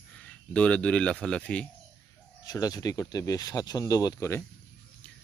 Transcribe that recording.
দৌড়াদৌড়ি, লাফালাফি, ছোটাছুটি করতে বেশ স্বাচ্ছন্দ্য বোধ করে।